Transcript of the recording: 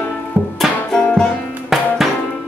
(no speech)